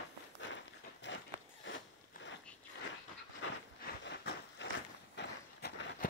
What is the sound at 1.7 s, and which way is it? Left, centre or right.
Zipper, left.